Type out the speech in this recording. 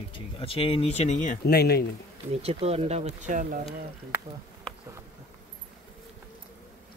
ठीक। अच्छा, ये नीचे नहीं है? नहीं नहीं नहीं, नीचे तो अंडा, बच्चा, लार्वा, प्यूपा सब।